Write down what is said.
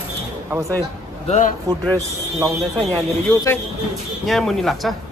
अब चाहिँ foot rest लाउँदैछ यहाँनिर। यो चाहिँ यहाँ मुनि लाग्छ।